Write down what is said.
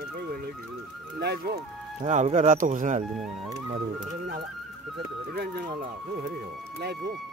हल्का रातो खुर्सानी हालिदिनु भनेको माथिबाट।